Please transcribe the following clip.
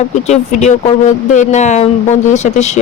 কিছু ভিডিও করবো, দেন বন্ধুদের সাথে।